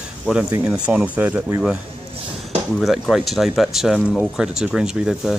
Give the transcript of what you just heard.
Well, I don't think in the final third that we were that great today, but all credit to Grimsby. They've